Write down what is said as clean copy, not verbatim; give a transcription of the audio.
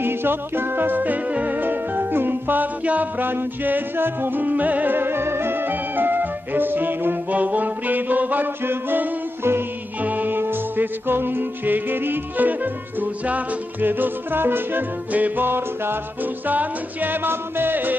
So piuttosto te, non fa che francese con me. E se non vuoi comprare, tu faccio comprare. Te sconce che ricce, sto sacco do straccio, te porta a sposare insieme a me.